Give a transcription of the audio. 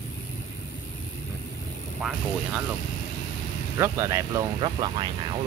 Khóa cùi hết luôn, rất là đẹp luôn, rất là hoàn hảo.